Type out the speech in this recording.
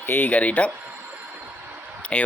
এই গাড়িটা। এই।